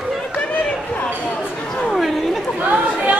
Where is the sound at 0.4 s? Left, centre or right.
Left.